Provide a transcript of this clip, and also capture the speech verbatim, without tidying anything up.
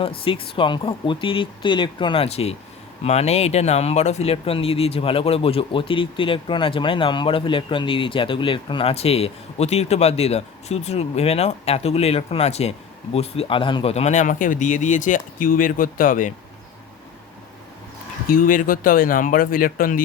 Six সংখ্যক অতিরিক্ত electron আছে। মানে এটা number of electron দিয়ে দিয়েছে, ভালো করে বোঝো। অতিরিক্ত ইলেকট্রন আছে মানে number of electron দিয়ে দিয়েছে, এতগুলো ইলেকট্রন আছে। অতিরিক্ত বাদ দিয়ে দাও, শুধু ভেবে নাও এতগুলো ইলেকট্রন আছে, বস্তু আধান কত? মানে আমাকে দিয়ে দিয়েছে, কিউ বের করতে হবে, কিউ বের করতে হবে, number of electron দিয়ে।